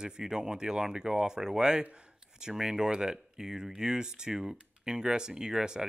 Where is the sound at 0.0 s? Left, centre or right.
Centre.